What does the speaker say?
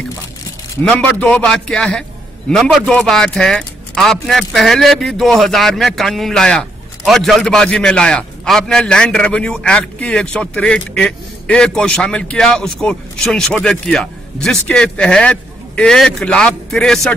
बात। नंबर दो बात क्या है? नंबर दो बात है, आपने पहले भी 2000 में कानून लाया और जल्दबाजी में लाया। आपने land revenue act की 163A को शामिल किया, उसको संशोधित किया, जिसके तहत 1,63,000।